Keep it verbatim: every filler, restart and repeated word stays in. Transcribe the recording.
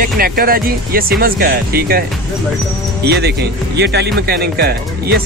ये कनेक्टर है जी, ये सीमेंस का है, ठीक है। ये देखें, ये टेली मैकेनिक का है, ये।